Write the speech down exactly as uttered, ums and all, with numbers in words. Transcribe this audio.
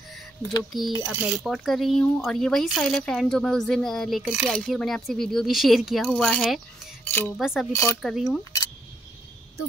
जो कि अब मैं रिपोर्ट कर रही हूँ। और ये वही सॉइल है फ्रेंड जो मैं उस दिन लेकर के आई थी और मैंने आपसे वीडियो भी शेयर किया हुआ है। तो बस अब रिपोर्ट कर रही हूँ। तो।